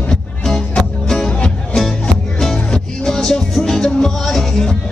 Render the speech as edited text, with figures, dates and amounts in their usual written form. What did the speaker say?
He was a friend of mine.